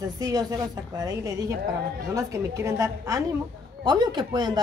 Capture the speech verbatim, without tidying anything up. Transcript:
Sí, yo se los aclaré y le dije para las personas que me quieren dar ánimo, obvio que pueden dar.